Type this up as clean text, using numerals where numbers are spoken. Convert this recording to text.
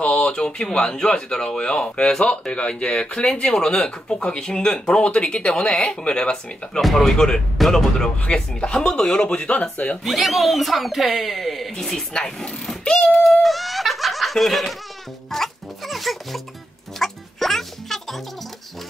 좀 피부가 안 좋아지더라고요. 그래서 저희가 이제 클렌징으로는 극복하기 힘든 그런 것들이 있기 때문에 구매를 해봤습니다. 그럼 바로 이거를 열어보도록 하겠습니다. 한 번도 열어보지도 않았어요. 미개봉 상태. This is knife. 삥!